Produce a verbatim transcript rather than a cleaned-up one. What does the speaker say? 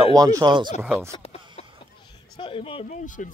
One chance, bruv. It's hurting my emotions.